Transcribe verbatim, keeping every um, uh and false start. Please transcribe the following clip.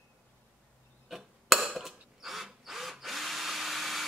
(no speech)